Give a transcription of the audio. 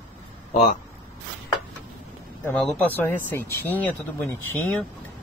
Ó, a Malu passou a receitinha, tudo bonitinho.